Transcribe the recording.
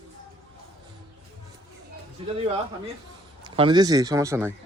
পানি দিছি, সমস্যা নাই।